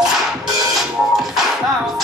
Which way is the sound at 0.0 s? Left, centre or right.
Centre.